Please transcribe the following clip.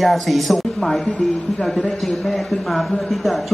ยาศรีสุขหมายที่ดีที่เราจะได้เชิญแม่ขึ้นมาเพื่อที่จะ